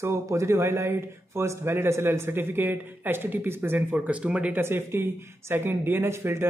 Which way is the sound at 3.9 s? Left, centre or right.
Right.